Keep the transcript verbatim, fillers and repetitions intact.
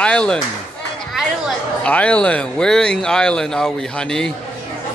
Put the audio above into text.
Ireland. Ireland. Ireland. Where in Ireland are we, honey?